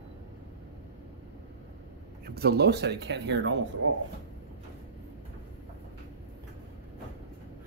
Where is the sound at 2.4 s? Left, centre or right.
Right.